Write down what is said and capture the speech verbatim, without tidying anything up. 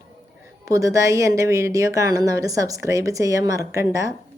പുതുതായി എന്റെ വീഡിയോ കാണുന്നവർ സബ്സ്ക്രൈബ് ചെയ്യാൻ മറക്കണ്ട.